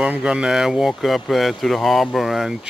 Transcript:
I'm gonna walk up to the harbor and